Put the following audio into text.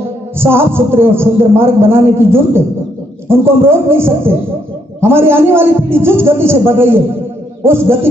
साफ सुथरे और सुंदर मार्ग बनाने की जरूरत है। उनको हम रोक नहीं सकते। हमारी आने वाली पीढ़ी जिस गति से बढ़ रही है उस गति।